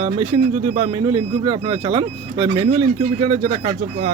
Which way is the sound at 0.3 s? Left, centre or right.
Centre.